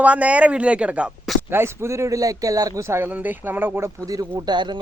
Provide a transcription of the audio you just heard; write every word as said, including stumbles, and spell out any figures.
അപ്പോൾ ആ നേരെ വീട്ടിലേക്ക് കിടക്കാം ഗൈസ്. പുതിയൊരു വീട്ടിലേക്ക് എല്ലാവർക്കും സ്വാഗതം. ദേ നമ്മുടെ കൂടെ പുതിയൊരു കൂട്ടുകാരൻ.